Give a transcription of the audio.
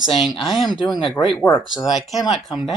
Saying, I am doing a great work, so that I cannot come down.